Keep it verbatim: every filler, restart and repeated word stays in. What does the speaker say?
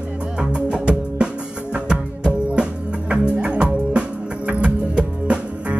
(no speech)